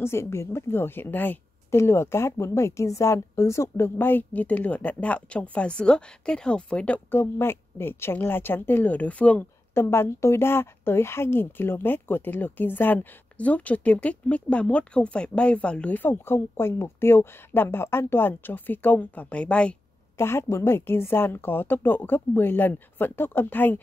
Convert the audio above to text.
Diễn biến bất ngờ hiện nay. Tên lửa KH-47 Kinzhal ứng dụng đường bay như tên lửa đạn đạo trong pha giữa kết hợp với động cơ mạnh để tránh lá chắn tên lửa đối phương. Tầm bắn tối đa tới 2.000 km của tên lửa Kinzhal giúp cho tiêm kích MiG-31 không phải bay vào lưới phòng không quanh mục tiêu, đảm bảo an toàn cho phi công và máy bay. KH-47 Kinzhal có tốc độ gấp 10 lần vận tốc âm thanh.